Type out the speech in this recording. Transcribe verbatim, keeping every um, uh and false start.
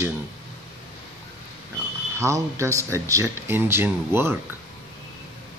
Now, how does a jet engine work?